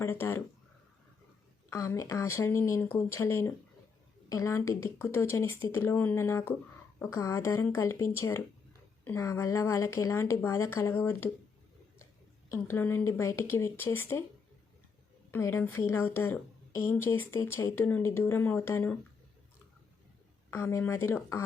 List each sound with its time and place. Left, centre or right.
0.0 s a woman's voice: centre
1.7 s a woman's voice: centre
12.7 s a woman's voice: centre
15.3 s a woman's voice: centre
20.5 s a woman's voice: centre